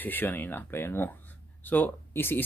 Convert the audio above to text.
Posisyon na ina-applyan mo. So, easy.